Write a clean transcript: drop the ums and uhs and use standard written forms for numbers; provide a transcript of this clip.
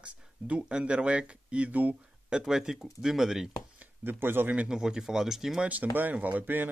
do Anderlecht e do Atlético de Madrid. Depois, obviamente, não vou aqui falar dos teammates também, não vale a pena.